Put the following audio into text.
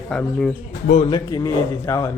કામ નહીં, બહુ નક્કી નહીં હજી જવાનું.